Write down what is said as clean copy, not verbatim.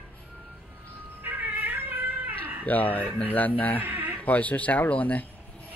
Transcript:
Rồi mình lên phôi số 6 luôn anh em.